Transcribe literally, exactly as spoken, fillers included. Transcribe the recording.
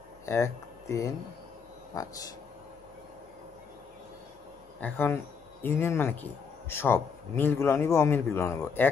এক তিন পাঁচ। এখন ইউনিয়ন মানে কি? সব মিলগুলো নিব, অমিলগুলো নিব। এক।